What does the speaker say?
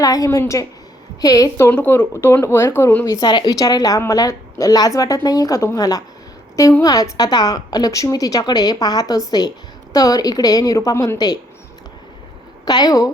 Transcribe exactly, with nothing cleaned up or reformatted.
आहे म्हणजे हे तोंड करू तोंड वर करून विचार विचारायला मला लाज वाटत नाही आहे का तुम्हाला? तेव्हाच आता लक्ष्मी तिच्याकडे पाहत असते, तर इकडे निरूपा म्हणते, काय हो?